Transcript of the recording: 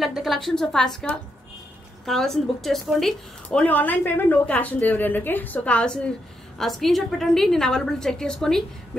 Like the collection, so ఫాస్ట్గా కావాల్సింది book చేసుకోండి. Only online payment, no cash on delivery అండి. ఓకే, సో కావాల్సింది స్క్రీన్ షాట్ పెట్టండి, నేను అవైలబుల్ చెక్ చేసుకొని.